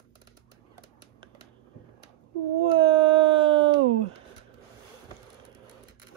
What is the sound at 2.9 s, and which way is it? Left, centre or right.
Howl, centre.